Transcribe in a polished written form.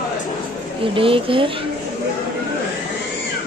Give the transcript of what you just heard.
ये डेक है।